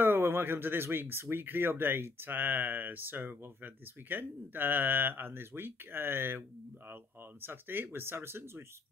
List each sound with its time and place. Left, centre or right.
0.0 s speech: right
7.4 s speech: right